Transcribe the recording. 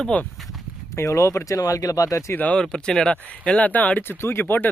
எவ்வளோ பிரச்சனை வாழ்க்கையில் பார்த்தாச்சு, இதெல்லாம் ஒரு பிரச்சனைடா, எல்லாத்தையும் அடித்து தூக்கி போட்டு.